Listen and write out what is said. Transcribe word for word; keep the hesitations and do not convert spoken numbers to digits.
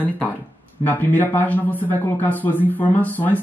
Sanitário. Na primeira página você vai colocar suas informações.